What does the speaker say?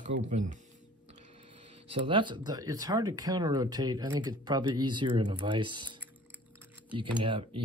Open. So that's, it's hard to counterrotate. I think it's probably easier in a vise. You can have, you